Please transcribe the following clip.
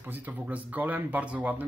Esposito w ogóle z golem, bardzo ładnym.